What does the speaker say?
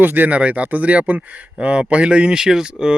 Dose देणार आहेत. आता जरी आपण पहिलं इनिशियल.